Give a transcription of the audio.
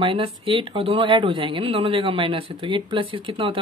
-8 और दोनों ऐड हो जाएंगे ना, दोनों जगह माइनस है, तो 8 प्लस 6 कितना होता है?